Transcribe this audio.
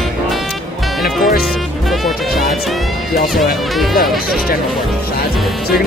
And of course, for portrait shots, we also have included those, just general portrait shots. So you're going